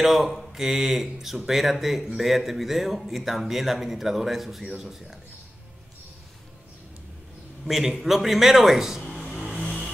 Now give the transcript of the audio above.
Quiero que Supérate vea este video y también la administradora de sus redes sociales. Miren, lo primero es,